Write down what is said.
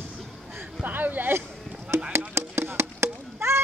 Phải không vậy?